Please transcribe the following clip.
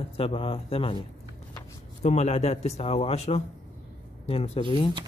7 8. ثم الأعداد 9 و10 72.